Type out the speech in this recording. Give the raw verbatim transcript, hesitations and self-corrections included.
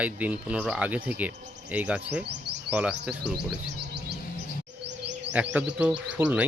দিন পনেরো আগে থেকে এই গাছে ফল আসতে শুরু করেছে। একটা দুটো ফুল নয়।